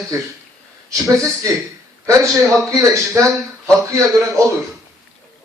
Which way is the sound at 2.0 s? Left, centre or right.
Right.